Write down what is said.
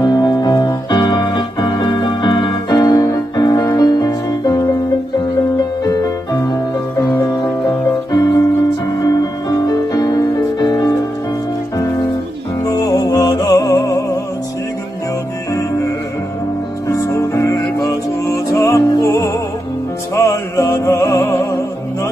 너와 나 지금 여기에 두 손을 마주 잡고 찬란한.